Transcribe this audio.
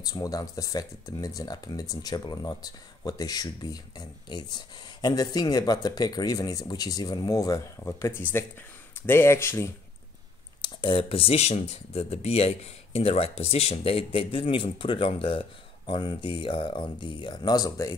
It's more down to the fact that the mids and upper mids and treble are not what they should be. And the thing about the Pecqueur even is, which is even more of a pity, is that they actually positioned the BA in the right position. They didn't even put it on the nozzle.